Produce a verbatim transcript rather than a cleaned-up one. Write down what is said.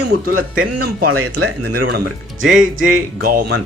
கோயம்புத்தூர்ல தென்னம்பாளையத்தில் இந்த நிறுவனம் இருக்கு, J J government.